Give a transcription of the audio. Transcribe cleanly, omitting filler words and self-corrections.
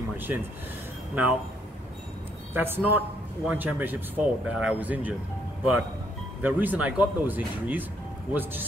My shins. Now, that's not ONE Championship's fault that I was injured, but the reason I got those injuries was just